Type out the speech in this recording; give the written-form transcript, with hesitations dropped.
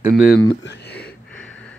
And then.